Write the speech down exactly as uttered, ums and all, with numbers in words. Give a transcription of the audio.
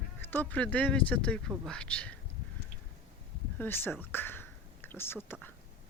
Хто придивиться, той побачить. Веселка, красота.